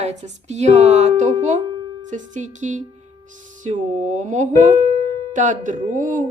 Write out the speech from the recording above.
З п'ятого, це стійкий, сьомого та другого.